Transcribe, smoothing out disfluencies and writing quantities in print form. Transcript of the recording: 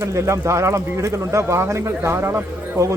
ധാരാളം വീടുകളുണ്ട്, വാഹനങ്ങൾ ധാരാളം പോകുന്നു.